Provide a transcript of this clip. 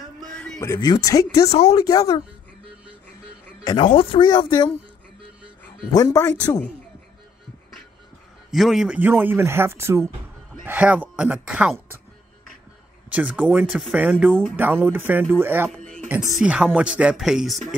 But if you take this all together and all three of them win by 2, you don't even have to have an account. Just go into FanDuel, download the FanDuel app, and see how much that pays.